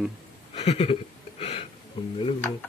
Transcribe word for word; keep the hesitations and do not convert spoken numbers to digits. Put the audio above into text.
Ang galing mo.